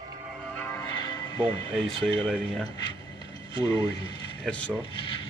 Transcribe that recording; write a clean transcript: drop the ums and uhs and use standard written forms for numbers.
Bom, é isso aí, galerinha. Por hoje é só.